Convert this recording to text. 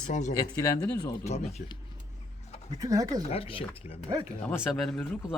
Son zaman. Etkilendiniz mi o durumda? Tabii ki. Bütün herkes Her kişi etkilendi. Herkes. Ama sen benim ürünü kullan.